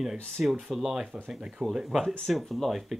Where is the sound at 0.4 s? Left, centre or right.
Centre.